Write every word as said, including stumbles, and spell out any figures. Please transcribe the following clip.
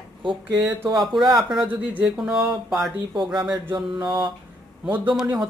ওকে, তো আপুরা আপনারা যদি যে কোনো পার্টি প্রোগ্রামের জন্য মধ্যমণি হতে।